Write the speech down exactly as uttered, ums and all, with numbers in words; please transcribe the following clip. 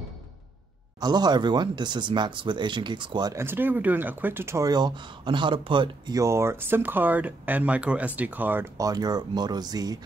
Aloha everyone, this is Max with Asian Geek Squad, and today we're doing a quick tutorial on how to put your SIM card and micro S D card on your Moto Z.